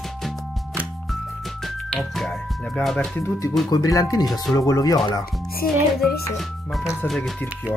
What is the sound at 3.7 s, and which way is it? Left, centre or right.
Speech, left.